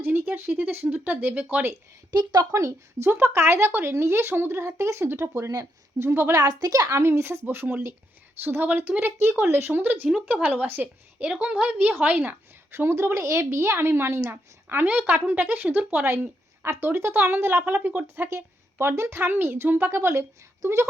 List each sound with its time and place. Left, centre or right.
0.0 s a sound: right
0.9 s speech: right
2.5 s a woman's voice: right
3.1 s speech: right
3.3 s a woman's voice: right
6.3 s a woman's voice: right
11.2 s speech: right
12.7 s a woman's voice: right
18.3 s a woman's voice: right